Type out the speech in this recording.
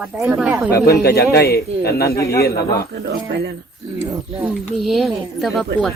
แต่ว่าข่อย ก็เพิ่นก็อยากได้อันนั้นที่ดีนั่นล่ะพ่อ มีแห้งแต่ว่าปวด